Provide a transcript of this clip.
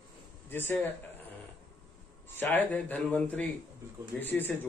जिसे शायद है धन्वंतरी ऋषि से।